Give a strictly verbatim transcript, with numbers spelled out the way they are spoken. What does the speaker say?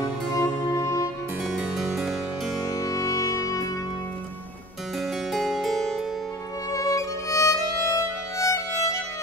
(no speech)